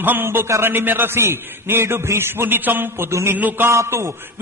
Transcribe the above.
బ్రహ్మంబు కరణి మెరసి నేడు భీష్ముని చంపుదు నిన్ను కాతు.